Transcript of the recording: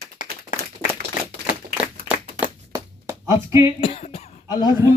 আজকে আলহাজ।